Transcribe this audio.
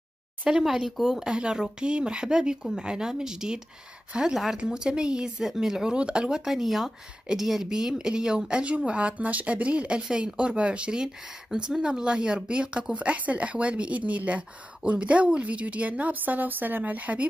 السلام عليكم أهل الرقي، مرحبا بكم معنا من جديد في هذا العرض المتميز من العروض الوطنية ديال بيم اليوم الجمعة 12 أبريل 2024. نتمنى من الله يا ربي يلقاكم في أحسن الأحوال بإذن الله. ونبداو الفيديو ديالنا بالصلاة والسلام على الحبيب.